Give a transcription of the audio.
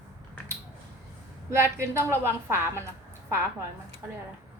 เวลากินต้องระวังฝามันนะฝาหอยมันเขาเรียกอะไร